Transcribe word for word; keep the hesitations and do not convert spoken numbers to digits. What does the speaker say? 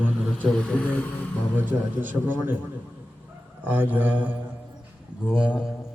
नगरच्या वतीने बाबाच्या आदेशाप्रमाणे आज ह्या गोवा.